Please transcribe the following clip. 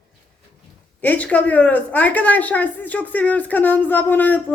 Geç kalıyoruz. Arkadaşlar, sizi çok seviyoruz. Kanalımıza abone olup